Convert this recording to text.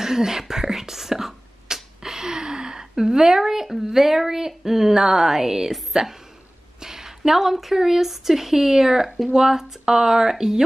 Leopard, so very, very nice. Now I'm curious to hear what are